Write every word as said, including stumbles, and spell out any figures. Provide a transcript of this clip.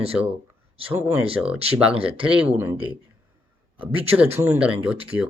성공해서 지방에서 텔레비 보는데 미쳐서 죽는다는데 어떻게 해요?